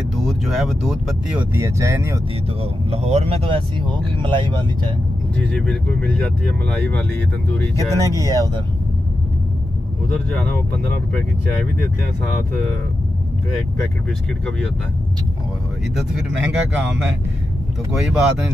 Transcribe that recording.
दूध जो है वो दूध पत्ती होती है, चाय नहीं होती। तो लाहौर में तो ऐसी होगी मलाई वाली चाय? जी जी बिल्कुल मिल जाती है मलाई वाली तंदूरी चाय। कितने की है उधर? उधर जो है ना वो 15 रुपए की चाय भी देते हैं, साथ एक पैकेट बिस्किट का भी होता है। और इधर तो फिर महंगा काम है, तो कोई बात नहीं।